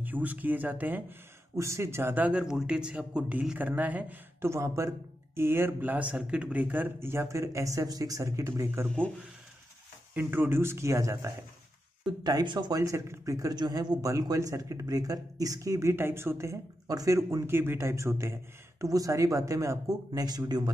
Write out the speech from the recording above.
Use किए जाते हैं। उससे ज़्यादा अगर वोल्टेज से आपको डील करना है तो वहाँ पर air blast circuit breaker या फिर SF6 circuit breaker को इंट्रोड्यूस किया जाता है। तो types of oil circuit breaker जो है वो bulk oil circuit breaker, इसके भी टाइप्स होते हैं और फिर उनके भी टाइप्स होते हैं। तो वो सारी बातें मैं आपको नेक्स्ट वीडियो में।